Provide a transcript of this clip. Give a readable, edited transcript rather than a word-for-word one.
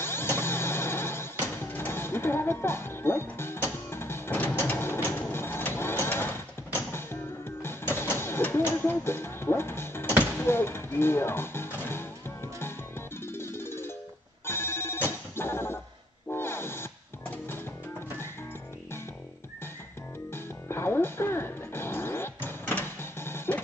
You can have a box, like. The door is open, like. Great deal. Power on.